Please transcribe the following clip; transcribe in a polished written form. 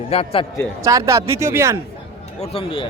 দাঁত চারটে। চার দাঁত, দ্বিতীয় বিয়ান। প্রথম বিয়ে।